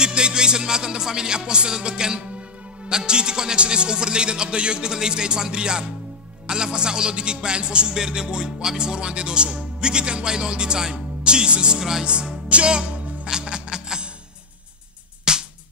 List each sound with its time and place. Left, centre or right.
0.0 s music: right
3.5 s speech: right
4.9 s music: right
6.4 s speech: right
7.9 s music: right
8.6 s speech: right
9.6 s music: right
10.8 s speech: right
13.3 s music: right
15.3 s music: right